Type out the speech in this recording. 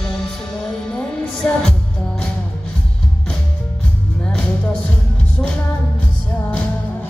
Suloinen sabotaa. Mä putosin sun ansaan.